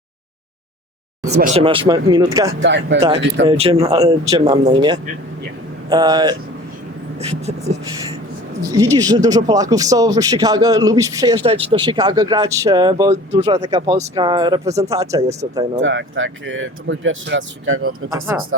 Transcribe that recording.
Sebastian, masz minutkę? Tak, pewnie, Tak. Witam. Jim mam na imię. Widzisz, że dużo Polaków są w Chicago. Lubisz przyjeżdżać do Chicago grać, bo duża taka polska reprezentacja jest tutaj, no. Tak. To mój pierwszy raz w Chicago, odkąd jestem.